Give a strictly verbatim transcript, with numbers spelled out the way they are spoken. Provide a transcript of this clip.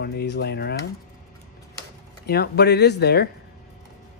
One of these laying around. You know, but it is there.